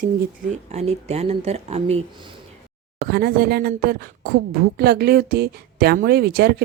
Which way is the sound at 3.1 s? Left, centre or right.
Right.